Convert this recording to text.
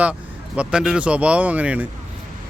ബത്തന്റെ ഒരു സ്വഭാവം അങ്ങനെയാണ്.